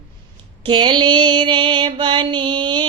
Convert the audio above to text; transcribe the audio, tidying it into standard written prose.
કેલી રે બની.